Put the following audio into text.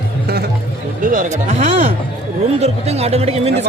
Food దొరకడం. ఆహా, room దొరికితే ఆటోమేటిక్ ఏమైంది.